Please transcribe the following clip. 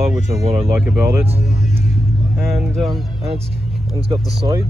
Which is what I like about it. And it's got the side.